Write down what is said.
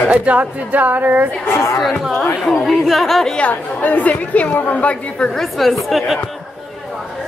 Adopted daughter, sister-in-law. Yeah, I was say we came over from bugged you for Christmas. Yeah.